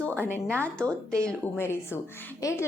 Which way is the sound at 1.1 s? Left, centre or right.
Centre.